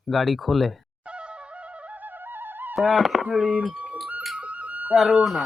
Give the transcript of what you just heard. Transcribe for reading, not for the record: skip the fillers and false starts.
গাড়ি খোলে। 13 না।